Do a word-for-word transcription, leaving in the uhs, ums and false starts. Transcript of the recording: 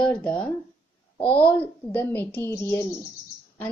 The all the material.